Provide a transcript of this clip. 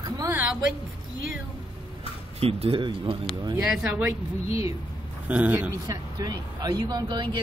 Come on, I'm waiting for you. You do? You want to go in? Yes, I'm waiting for you. Get me something to drink. Are you going to go and get